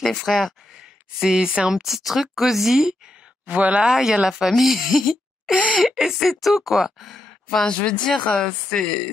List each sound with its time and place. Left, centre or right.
0.0 s speech: centre
1.2 s speech: centre
3.4 s speech: right
3.9 s speech: centre
7.6 s speech: centre